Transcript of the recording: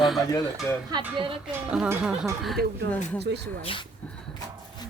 มาเยอะเหลือเกิน ผัดเยอะเหลือเกิน มีแต่อุดรสวยๆ